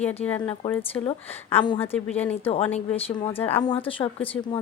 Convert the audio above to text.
বিরিয়ানি রান্না করেছিল। আম্মু হাতের বিরিয়ানি তো অনেক বেশি মজার, আম্মু হাতে সব কিছুই মজা।